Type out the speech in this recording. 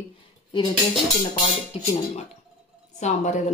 ఇది వచ్చేసి చిన్నపాటి టిఫిన్ అనమాట. సాంబార్ ఏదైనా.